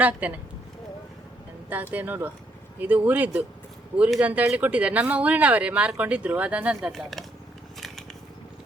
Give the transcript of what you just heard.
ಹಾಕ್ತೇನೆ, ಎಂತ ಆಗ್ತದೆ ನೋಡುವ. ಇದು ಊರಿದ್ದು, ಊರಿದ್ದು ಅಂತ ಹೇಳಿ ಕೊಟ್ಟಿದ್ದಾರೆ. ನಮ್ಮ ಊರಿನವರೇ ಮಾರ್ಕೊಂಡಿದ್ರು, ಅದನ್ನು ತಂದದ್ದು ನಾನು.